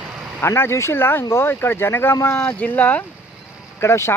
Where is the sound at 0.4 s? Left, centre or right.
Left.